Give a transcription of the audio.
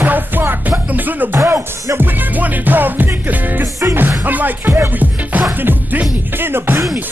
All five platinums in a row. Now which one of y'all niggas can see me? I'm like Harry, fucking Houdini in a beanie.